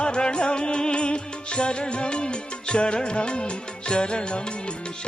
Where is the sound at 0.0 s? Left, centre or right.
Left.